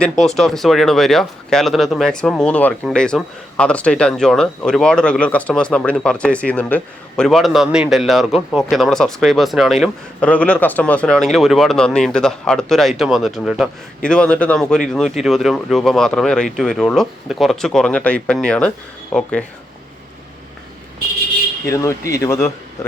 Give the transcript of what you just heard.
Indian post office വഴിയാണ് വരിക. കേരളത്തിനകത്ത് maximum 3 working ഡേയ്സും other state 5 ആണ്. ഒരുപാട് റെഗുലർ കസ്റ്റമേഴ്സ് നമ്മുടെ നിന്ന് പർച്ചേസ് ചെയ്യുന്നുണ്ട്. ഒരുപാട് നന്ദിയുണ്ട് എല്ലാവർക്കും. ഓക്കെ, നമ്മുടെ സബ്സ്ക്രൈബേഴ്സിനാണെങ്കിലും റെഗുലർ കസ്റ്റമേഴ്സിനാണെങ്കിലും ഒരുപാട് നന്ദിയുണ്ട്. ഇതാ അടുത്തൊരു ഐറ്റം വന്നിട്ടുണ്ട് കേട്ടോ. ഇത് വന്നിട്ട് നമുക്കൊരു 220 രൂപ മാത്രമേ റേറ്റ് വരുള്ളൂ. ഇത് കുറച്ച് കുറഞ്ഞ ടൈപ്പ് തന്നെയാണ്. ഓക്കെ, 220.